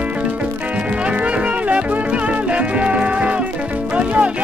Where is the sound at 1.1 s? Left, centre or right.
Right.